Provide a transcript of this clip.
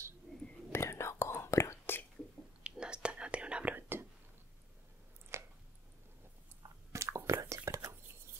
Pero no con un broche. No tiene una brocha. Un broche, perdón.